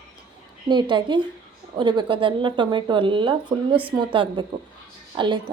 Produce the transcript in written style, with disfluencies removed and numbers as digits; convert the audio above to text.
ನೀಟಾಗಿ ಹುರಿಬೇಕು. ಅದೆಲ್ಲ ಟೊಮೆಟೊ ಎಲ್ಲ ಫುಲ್ಲು ಸ್ಮೂತ್ ಆಗಬೇಕು ಅಲ್ಲಿ.